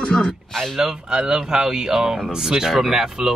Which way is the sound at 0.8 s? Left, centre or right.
Right.